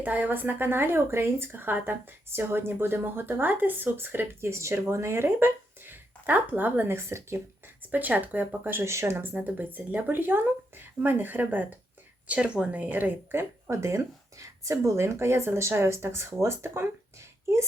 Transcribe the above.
Вітаю вас на каналі Українська хата. Сьогодні будемо готувати суп з хребтів з червоної риби та плавлених сирків. Спочатку я покажу, що нам знадобиться для бульйону. У мене хребет червоної рибки один, цибулинка, я залишаю ось так з хвостиком, і